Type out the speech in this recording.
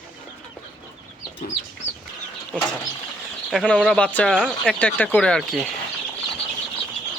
আচ্ছা, এখন আমরা বাচ্চা একটা একটা করে আর কি।